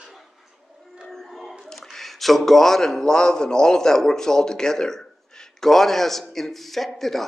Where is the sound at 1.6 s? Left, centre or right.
Centre.